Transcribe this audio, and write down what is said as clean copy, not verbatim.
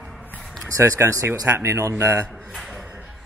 So let's go and see what's happening on.